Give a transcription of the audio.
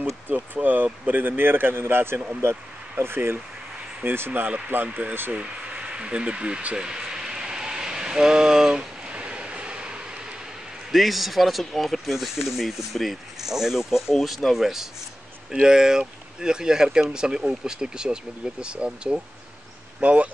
Moet beredeneren kan inderdaad zijn omdat er veel medicinale planten en zo in de buurt zijn. Deze savanne is ook ongeveer 20 kilometer breed. Hij loopt van oost naar west. Je herkent misschien die open stukjes zoals met witte zand zo. Maar